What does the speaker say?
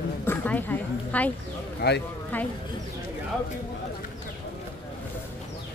Hi hi hi. Hi. Hi.